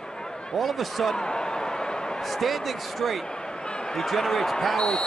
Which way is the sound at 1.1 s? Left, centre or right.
Left.